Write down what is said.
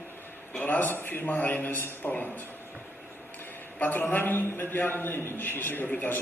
Oraz firma IMS Poland. Patronami medialnymi dzisiejszego wydarzenia.